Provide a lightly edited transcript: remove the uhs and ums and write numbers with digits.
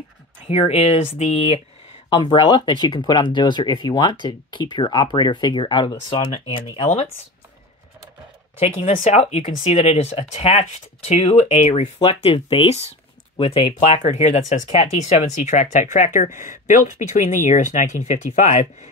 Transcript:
Here is the umbrella that you can put on the dozer if you want to keep your operator figure out of the sun and the elements. Taking this out, you can see that it is attached to a reflective base with a placard here that says Cat D7C track type tractor, built between the years 1955